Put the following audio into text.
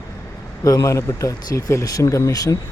ബഹുമാനപ്പെട്ട chief election commission.